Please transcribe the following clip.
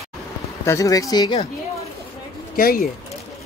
ताजी को वैक्स चाहिए क्या? क्या ये?